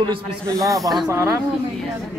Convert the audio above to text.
Tulis Bismillah bahasa Arab.